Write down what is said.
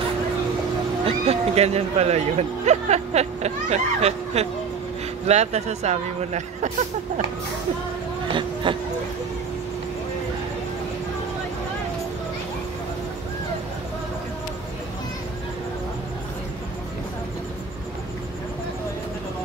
Ganyan pala yun. Lahat nasasabi mo na.